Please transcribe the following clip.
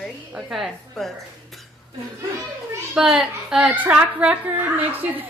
Okay. But track record makes you.